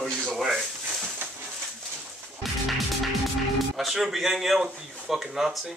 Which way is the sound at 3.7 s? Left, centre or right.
Centre.